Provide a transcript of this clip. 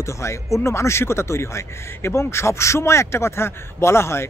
হয়, অন্য মানসিকতা তৈরি হয়। এবং সবসময় একটা কথা বলা হয়।